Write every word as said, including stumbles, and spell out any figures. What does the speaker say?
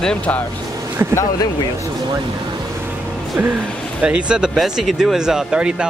Them tires. Not with them wheels. One. He said the best he could do is uh, thirty thousand.